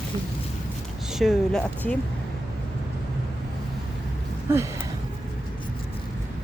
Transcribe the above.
Şöyle atayım. Ay.